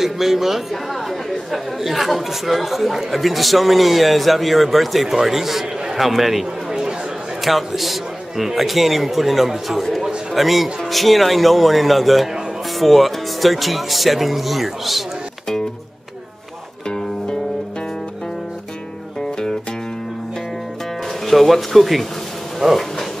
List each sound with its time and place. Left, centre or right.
0.0 s speech: centre
1.0 s chatter: centre
1.8 s speech: centre
6.7 s chatter: centre
7.4 s a man's voice: centre
21.3 s speech: centre